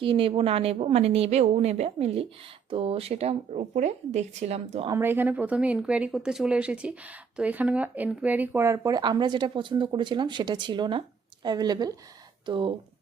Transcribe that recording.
কী নেবো না নেবো, মানে নেবে ও নেবে মেনলি, তো সেটা উপরে দেখছিলাম। তো আমরা এখানে প্রথমে এনকোয়ারি করতে চলে এসেছি। তো এখানে এনকোয়ারি করার পরে আমরা যেটা পছন্দ করেছিলাম সেটা ছিল না অ্যাভেলেবেল। তো।